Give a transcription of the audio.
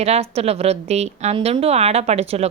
స్థిరాస్తుల వృద్ధి, అందుండు ఆడపడుచులకు.